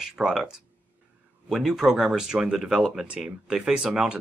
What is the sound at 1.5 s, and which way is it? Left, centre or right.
Speech, centre.